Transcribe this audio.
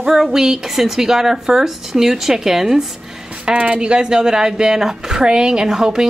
Over a week since we got our first new chickens, and you guys know that I've been praying and hoping.